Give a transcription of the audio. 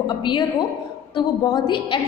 Appear हो तो वो बहुत ही।